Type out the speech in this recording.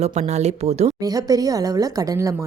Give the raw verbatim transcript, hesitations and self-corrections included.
பண்ணாலே போதும், மிகப்பெரிய அளவில் கடனில்.